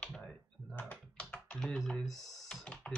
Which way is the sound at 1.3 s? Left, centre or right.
Centre.